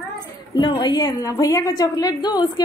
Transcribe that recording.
लो, ये ना, भैया को चॉकलेट दो, उसके।